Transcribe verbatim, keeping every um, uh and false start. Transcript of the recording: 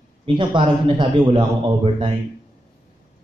Minsan parang sinasabi, wala akong overtime.